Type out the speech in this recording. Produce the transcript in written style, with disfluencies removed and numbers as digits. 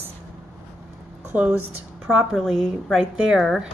Closed properly right there.